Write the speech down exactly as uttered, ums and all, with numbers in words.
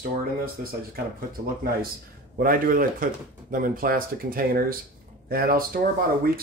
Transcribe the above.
Stored in this. This I just kind of put to look nice. What I do is I put them in plastic containers, and I'll store about a week's